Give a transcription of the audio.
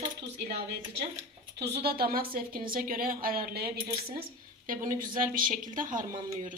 Tuz ilave edeceğim. Tuzu da damak zevkinize göre ayarlayabilirsiniz. Ve bunu güzel bir şekilde harmanlıyoruz.